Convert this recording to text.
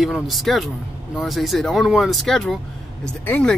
Even on the schedule. You know what I'm saying? He said the only one on the schedule is the England.